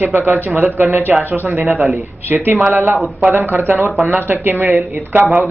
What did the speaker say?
प्रकारची मदत करण्याचे आश्वासन देण्यात आले. शेतीमालाला उत्पादन खर्चांवर 50% मिळेल इतका भाव.